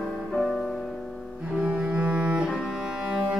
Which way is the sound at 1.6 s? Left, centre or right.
Centre.